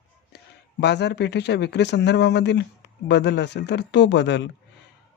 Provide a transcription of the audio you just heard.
बाजारपेठेच्या विक्री संदर्भामधील बदल असेल तर तो बदल.